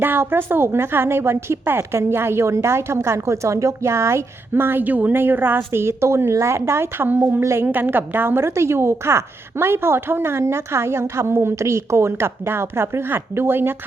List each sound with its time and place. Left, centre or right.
0.0 s a woman's voice: right
7.6 s a woman's voice: right